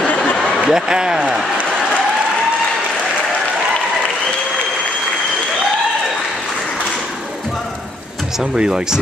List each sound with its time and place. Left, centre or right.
0.7 s a man's voice: centre
8.5 s a man's voice: centre